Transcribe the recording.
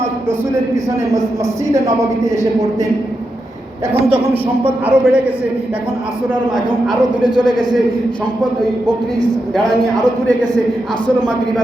রসুলের পিছনে মসজিদে নববীতে এসে পড়তেন। এখন যখন সম্পদ আরও বেড়ে গেছে, এখন আসর আর এখন আরও দূরে চলে গেছে, সম্পদ ওই বকরি ভেড়া নিয়ে আরও দূরে গেছে, আসর মাগরিব।